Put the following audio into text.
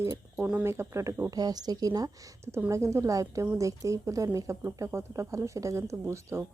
কোনো makeup product উঠে আসছে কি না। তো তোমরা কিন্তু লাইভ ডেমো দেখতেই পেলে আর মেকআপ লুকটা কতটা ভালো সেটা কিন্তু বুঝতেও।